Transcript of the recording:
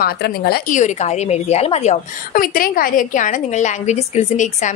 മാത്രം നിങ്ങൾ ഈ ഒരു കാര്യം എഴുതിയാൽ മതിയാവും. അപ്പം ഇത്രയും കാര്യമൊക്കെയാണ് നിങ്ങൾ ലാംഗ്വേജ് സ്കിൽസിന്റെ എക്സാം.